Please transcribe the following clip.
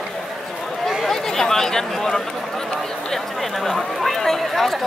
नेपालका बलर त खतरा।